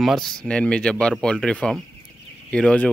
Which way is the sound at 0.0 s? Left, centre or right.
Centre.